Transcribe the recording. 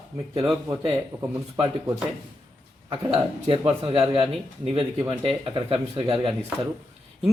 మీకు తెలియకపోతే ఒక మున్సిపాలిటీకి పోతే అక్కడ చైర్పర్సన్ గారు కానీ నివేదిక ఇవ్వమంటే అక్కడ కమిషనర్ గారు కానీ ఇస్తారు.